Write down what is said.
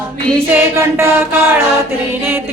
विषे कंठ काळा त्रिनेत्री.